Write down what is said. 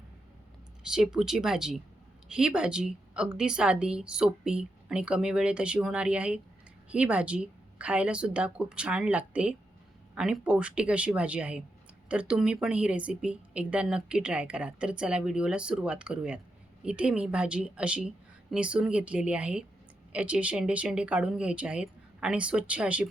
शेपूची भाजी. ही भाजी अगदी साधी, सोपी आणि कमी वेळेत अशी होणारी आहे. ही भाजी खायलासुद्धा खूप छान लागते आणि पौष्टिक अशी भाजी आहे. तर तुम्ही पण ही रेसिपी एकदा नक्की ट्राय करा. तर चला व्हिडिओला सुरुवात करूयात. इथे मी भाजी अशी निसून घेतलेली आहे. याचे शेंडे शेंडे काढून घ्यायचे आहेत आणि स्वच्छ अशी.